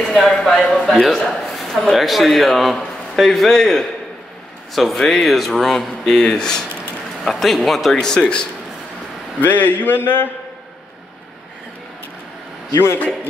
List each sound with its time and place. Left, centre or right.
0.3 s a man's voice: centre
4.9 s a man's voice: centre
8.0 s speech: centre
9.4 s a man's voice: left
12.7 s a man's voice: left